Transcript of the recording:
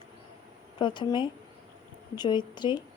প্রথমে জয়িত্রী।